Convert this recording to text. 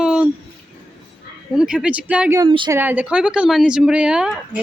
Bunu köpecikler gömmüş herhalde. Koy bakalım anneciğim buraya.